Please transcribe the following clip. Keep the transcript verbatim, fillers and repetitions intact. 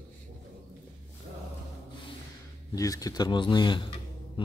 Диски тормозные.